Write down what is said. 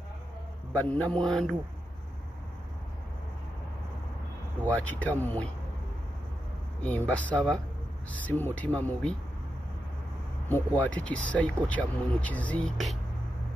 Bannamwandu lwa kitammwe, mbasaba si mutima mubi, mukwate kisayiko kyammwe mukiziike.